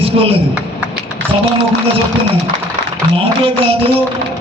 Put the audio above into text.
తీసుకోలేదు. సభాముఖంగా చెప్తున్నాను, నాకే కాదు.